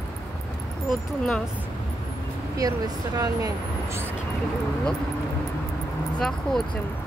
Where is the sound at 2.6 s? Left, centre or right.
Right.